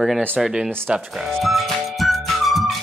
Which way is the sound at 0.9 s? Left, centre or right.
Centre.